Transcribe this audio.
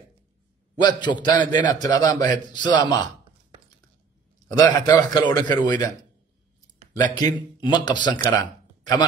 Waad joogtaane dee inaad tidhahdaan ba ahayd sidaa ma aha, haddaad xataa wax kale odhan kari weydaan, laakiin ma qabsan karaan.